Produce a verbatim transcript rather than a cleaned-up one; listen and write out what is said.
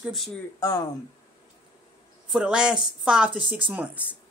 Scripture um, for the last five to six months.